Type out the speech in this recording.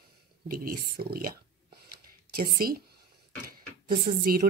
degrees. So yeah, just see, this is 0